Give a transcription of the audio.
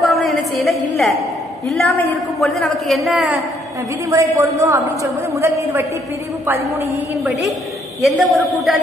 என்ன செய்யல, இல்ல. இல்லாம இருக்கும் பொழுது நமக்கு என்ன விதிமுறை பொருந்தும் அப்படின்னு சொல்லும்போது முதல் மீது வட்டி பிரிவு 13 ஈயின் படி எந்த ஒரு கூட்டாளி.